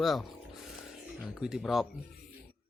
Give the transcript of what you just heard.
Gui ti mrop.